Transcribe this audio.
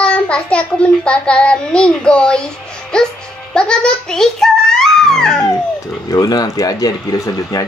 Pasti aku bakalan meninggoy. Terus bakal nonton iklan. Nah, gitu. Ya udah nanti aja di video selanjutnya.